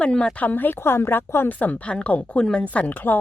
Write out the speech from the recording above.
มันมาทำให้ความรักความสัมพันธ์ของคุณมันสั่นคล